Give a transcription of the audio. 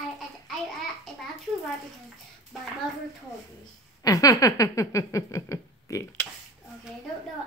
I'm actually right because my mother told me. Okay, I don't know.